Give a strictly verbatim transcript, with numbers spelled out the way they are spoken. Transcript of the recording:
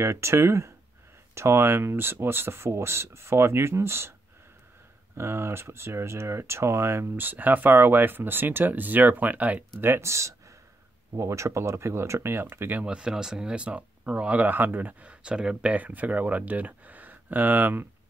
Go two times, what's the force? five newtons. Uh, let's put zero, zero times, how far away from the center? zero point eight. That's what would trip a lot of people that tripped me up to begin with. Then I was thinking, that's not right. I got a hundred, so I had to go back and figure out what I did. Um,